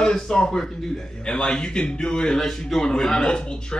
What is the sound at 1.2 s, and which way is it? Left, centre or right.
A man's voice, centre.